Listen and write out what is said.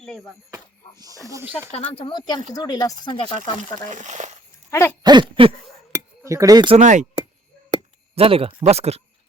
लय बघ, बघू शकता ना, आमच्या मोती आमच्या जोडीला असतो संध्याकाळ काम करायला. अरे. इकडे यायचं नाही. झालं का? बस कर.